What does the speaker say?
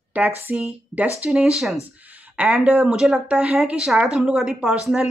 taxi, destinations. And मुझे लगता है कि शायद हम लोग यदि पर्सनली